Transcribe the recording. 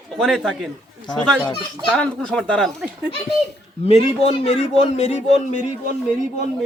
ওখানেই থাকেন, সোজা দাঁড়ান, কোনো সময় দাঁড়ান। মেরি বোন, মেরি বোন, মেরি বোন, মেরি বোন, মেরি বোন।